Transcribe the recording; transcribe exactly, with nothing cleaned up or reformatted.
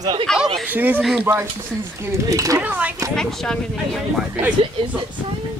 She needs a new bike. She sees guinea pig. I don't like it. I'm stronger than you. Might be. Is it science?